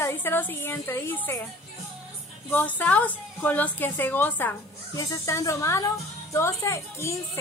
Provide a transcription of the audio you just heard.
Dice lo siguiente, dice: gozaos con los que se gozan. Y eso está en Romanos 12:15.